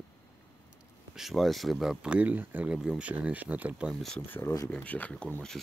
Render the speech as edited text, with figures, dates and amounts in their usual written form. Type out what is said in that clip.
17 באפריל, ערב יום שני, שנת 2023, בהמשך לכל מה.